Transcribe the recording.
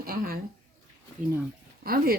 อาหาร พี่น้อง เอาพี่